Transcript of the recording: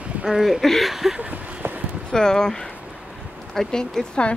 All right. So I think it's time.